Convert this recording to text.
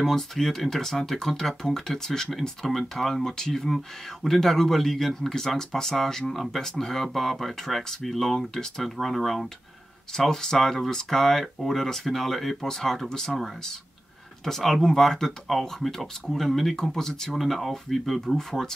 Demonstriert interessante Kontrapunkte zwischen instrumentalen Motiven und den darüber liegenden Gesangspassagen, am besten hörbar bei Tracks wie Long Distant Runaround, South Side of the Sky oder das finale Epos Heart of the Sunrise. Das Album wartet auch mit obskuren Minikompositionen auf, wie Bill Brufords.